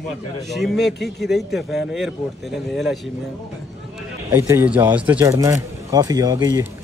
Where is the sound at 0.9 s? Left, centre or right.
Left.